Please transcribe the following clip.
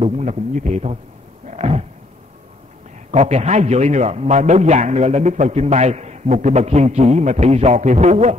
Đúng là cũng như thế thôi. Có cái hai giới nữa mà đơn giản nữa là Đức Phật trình bày một cái bậc hiền trí mà thấy rõ cái hữu á.